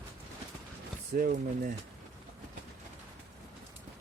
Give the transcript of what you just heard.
Це у мене.